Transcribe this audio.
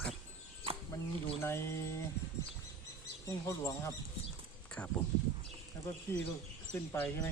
ครับ มันอยู่ใน ทุ่งเขาหลวงครับ ครับผม แล้วก็พี่ก็ขึ้นไปใช่ไหม